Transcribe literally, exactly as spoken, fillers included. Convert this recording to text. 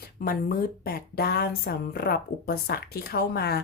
มันมืดแปดด้านสำหรับอุปสรรคที่เข้ามา